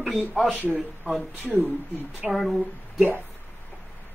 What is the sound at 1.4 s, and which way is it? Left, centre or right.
Speech, right.